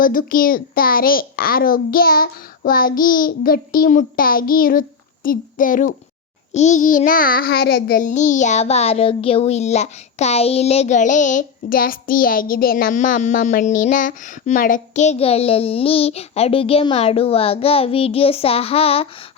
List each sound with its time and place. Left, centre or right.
0.0 s a child's voice: left
6.5 s child singing: left